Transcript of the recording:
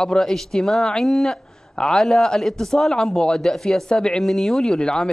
عبر اجتماع على الاتصال عن بعد في 7 من يوليو للعام.